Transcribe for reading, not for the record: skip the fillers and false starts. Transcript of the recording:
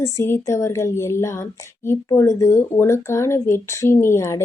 சிரித்தவர்கள் எல்லாம் இப்பொழுது உனக்கான வெற்றி நீ.